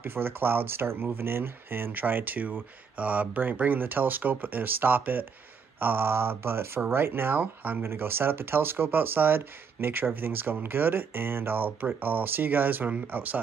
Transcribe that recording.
Before the clouds start moving in and try to bring in the telescope and stop it. But for right now, I'm going to go set up the telescope outside, make sure everything's going good, and I'll see you guys when I'm outside.